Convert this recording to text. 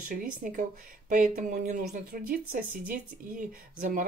Листников, поэтому не нужно трудиться, сидеть и заморачиваться.